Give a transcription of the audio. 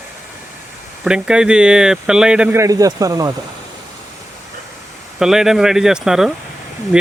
ఇప్పుడు ఇంకా ఇది పిల్ల వేయడానికి రెడీ చేస్తున్నారు అనమాట. పిల్ల వేయడానికి రెడీ చేస్తున్నారు.